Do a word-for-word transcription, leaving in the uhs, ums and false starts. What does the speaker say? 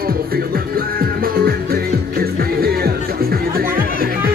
Feel the glamour and pink. Kiss me here, touch me there.